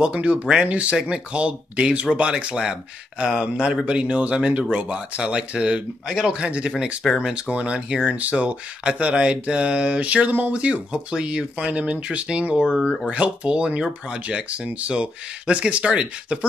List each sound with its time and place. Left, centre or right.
0.0 s speech: right
6.0 s speech: centre
6.4 s speech: right